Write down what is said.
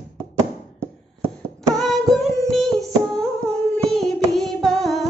फागुननि समनि बिबार।